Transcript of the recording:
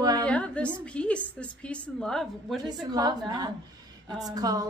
Yeah, this peace and love. What is it called now? It's called.